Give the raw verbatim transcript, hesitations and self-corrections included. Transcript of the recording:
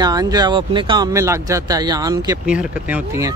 यान जो है वो अपने काम में लग जाता है, यान की अपनी हरकतें होती हैं।